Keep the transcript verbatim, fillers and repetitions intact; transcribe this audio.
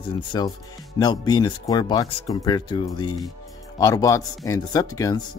Itself not being a square box compared to the Autobots and Decepticons.